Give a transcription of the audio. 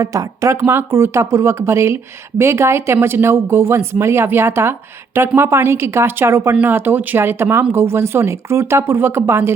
કરતા ટ્રકમાં ક્રૂરતાપૂર્વક ભરેલ બે ગાય તેમજ નવ ગૌવંશ મળી આવ્યા હતા. ટ્રકમાં પાણી કે ઘાસચારો પણ ન હતો, જ્યારે તમામ ગૌવંશોને ક્રૂરતાપૂર્વક બાંધેલા.